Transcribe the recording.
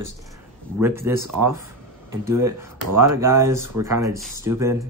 Just rip this off and do it. A lot of guys were kind of stupid.